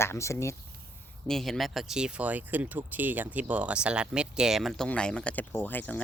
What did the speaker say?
3 ชนิด นี่เห็นไหมผักชีฝอยขึ้นทุกที่อย่างที่บอกอะสลัดเม็ดแก่มันตรงไหนมันก็จะโผล่ให้ตรงนั้น